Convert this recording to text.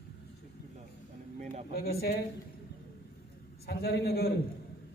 लोगोसे सानजारि नोगोर।